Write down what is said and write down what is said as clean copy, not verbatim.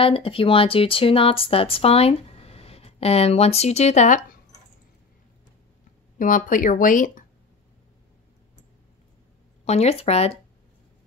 If you want to do two knots, that's fine. And once you do that, you want to put your weight on your thread.